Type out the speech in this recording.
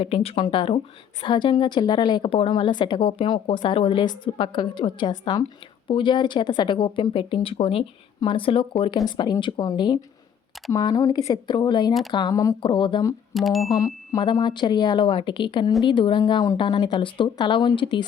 పెట్టించుకుంటారు. సహజంగా చిల్లర లేకపోవడం వల్ల శఠగోప్యం ఒక్కోసారి వదిలేస్తూ పక్కకు వచ్చేస్తాం. పూజారి చేత శఠగోప్యం పెట్టించుకొని మనసులో కోరికను స్మరించుకోండి. మానవునికి శత్రువులైన కామం, క్రోధం, మోహం, మదమాశ్చర్యాల వాటికి ఇక నుండి దూరంగా ఉంటానని తలుస్తూ తల వంచి.